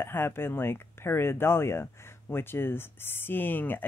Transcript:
Happen like pareidolia, which is seeing a